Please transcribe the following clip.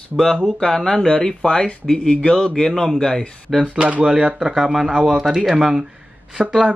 Bahu kanan dari Vice di Eagle Genome guys. Dan setelah gue lihat rekaman awal tadi, emang setelah